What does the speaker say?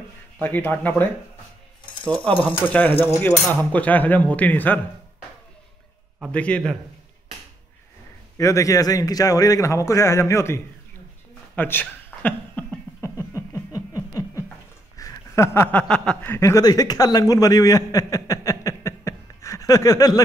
ताकि डांटना पड़े। तो अब हमको चाय हजम होगी, वरना हमको चाय हजम होती नहीं सर। अब देखिए इधर इधर देखिए, ऐसे इनकी चाय हो रही है लेकिन हमको चाय हजम नहीं होती। अच्छा। इनको तो ये क्या लंगून बनी हुई है।